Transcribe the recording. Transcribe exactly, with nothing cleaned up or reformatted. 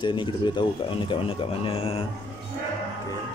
Ni kita boleh tahu kat mana, kat mana, kat mana. Okay.